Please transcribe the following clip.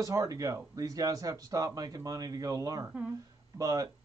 Hard to go. These guys have to stop making money to go learn. But